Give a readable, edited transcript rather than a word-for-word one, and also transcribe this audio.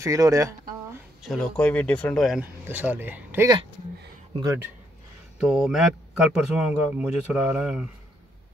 Feel हो रहा है? हाँ। चलो, कोई भी डिफरेंट होया ना तो साले, ठीक है, गुड। तो मैं कल परसों आऊँगा, मुझे थोड़ा ना।